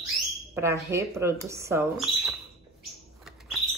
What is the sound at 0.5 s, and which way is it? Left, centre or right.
Speech, centre.